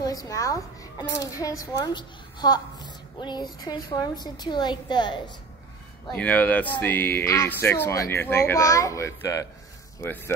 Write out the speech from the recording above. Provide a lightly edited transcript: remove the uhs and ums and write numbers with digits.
His mouth, and then when he transforms into like the. Like you know, that's the 86 one you're thinking of with.